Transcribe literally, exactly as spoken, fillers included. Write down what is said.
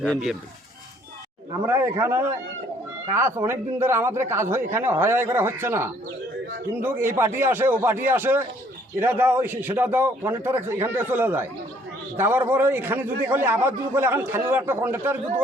BNP. আমরা এখানে কাজ অনেক দিন ধরে আমাদের কাজ হয় এখানে হয় হয় করে হচ্ছে না, কিন্তু এই পার্টি আসে ও পার্টি আসে, এটা দাও সে- সেটা দাও, কন্ট্রাক্টর এখান থেকে চলে যায়। যাওয়ার পরে এখানে যদি করলে আবার যদি করলে এখন স্থানীয় একটা কন্ট্রাক্টর যদি।